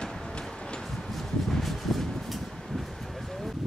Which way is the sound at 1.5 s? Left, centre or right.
Centre.